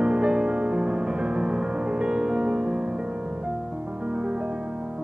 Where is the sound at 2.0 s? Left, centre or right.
Centre.